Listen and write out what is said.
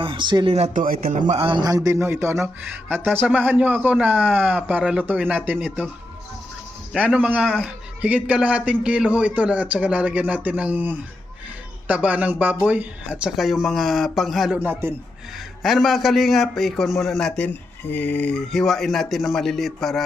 Sili na to ay talagang maanghang din no ito ano. At samahan nyo ako na para lutuin natin ito. Ano, mga higit kalahating kilo ho ito at saka lalagyan natin ng taba ng baboy at saka yung mga panghalo natin. Ayan mga kalingap, ikon muna natin. Hiwain natin na maliliit para